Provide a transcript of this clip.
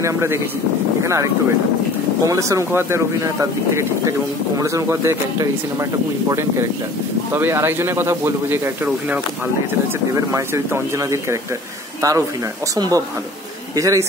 আমরা দেখেছি, এখানে আরেকটু বেটার। কমলেশ্বর মুখোপাধ্যায়ের অভিনয় তার দিক থেকে ঠিকঠাক, এবং কমলেশ্বর মুখোপাধ্যায়ের ক্যারেক্টার এই সিনেমার একটা খুব ইম্পর্টেন্ট ক্যারেক্টার। তবে আরেকজনের কথা বলবো যে ক্যারেক্টার অভিনয় আমার খুব ভালো লেগেছে, সেটা হচ্ছে দেবের মায়ের চরিত্র অঞ্জনাদির ক্যারেক্টার, তার অভিনয় অসম্ভব ভালো। এছাড়া এই